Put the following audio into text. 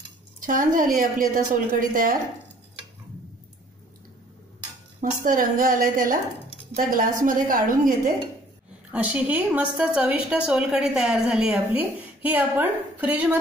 छान झाली आपली आता सोलकढी तयार. मस्त रंग आलाय त्याला. आता ग्लासमध्ये काढून घेते. अशी ही मस्त चविष्ट सोलकढी तयार झाली आपली. ही आपण फ्रीजमध्ये.